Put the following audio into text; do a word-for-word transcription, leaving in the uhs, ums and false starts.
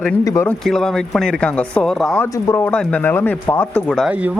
ரெண்டு பேரும் கீழே தான் வெயிட் பண்ணியிருக்காங்க. ஸோ ராஜ் ப்ரோவோட இந்த நிலைமையை பார்த்து கூட இவன்.